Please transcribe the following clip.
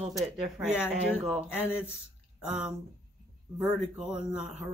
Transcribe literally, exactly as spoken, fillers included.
Little bit different Yeah, just, angle. and it's um, vertical and not horizontal.